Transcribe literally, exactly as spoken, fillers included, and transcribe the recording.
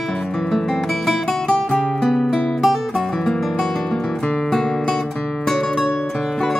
(no speech)